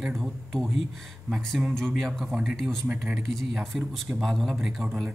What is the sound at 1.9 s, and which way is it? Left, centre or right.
Speech, centre.